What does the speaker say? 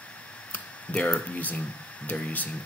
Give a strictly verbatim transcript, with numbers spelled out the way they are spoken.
They're using they're using.